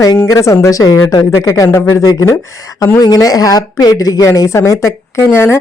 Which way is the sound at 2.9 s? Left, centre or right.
Left.